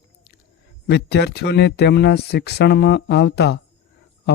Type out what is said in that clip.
વિદ્યાર્થીઓને તેમના શિક્ષણમાં આવતા.